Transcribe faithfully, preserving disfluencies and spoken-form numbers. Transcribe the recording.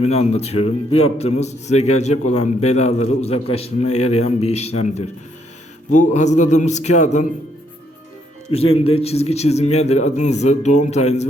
Anlatıyorum. Bu yaptığımız size gelecek olan belaları uzaklaştırmaya yarayan bir işlemdir. Bu hazırladığımız kağıdın üzerinde çizgi çizim yerleri adınızı, doğum tarihinizi.